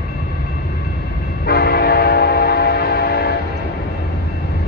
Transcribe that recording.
(no speech)